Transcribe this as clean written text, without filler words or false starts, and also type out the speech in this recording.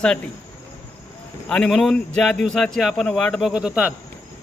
साठी. आणि म्हणून ज्या दिवसाची आपण वाट बघत होतात.